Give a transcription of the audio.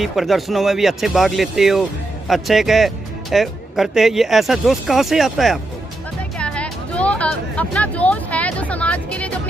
प्रदर्शनों में भी अच्छे भाग लेते हो, अच्छे के करते हैं, ये ऐसा जोश कहाँ से आता है आपको? पता क्या है, जो अपना जोश है, जो समाज के लिए जो अपनी।